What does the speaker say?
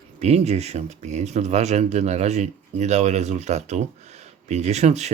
55, no dwa rzędy na razie nie dały rezultatu. 57.